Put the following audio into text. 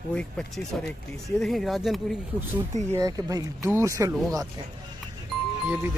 वो एक 25 और एक 30। ये देखिए राजनपुरी की खूबसूरती ये है कि भाई दूर से लोग आते हैं। ये भी।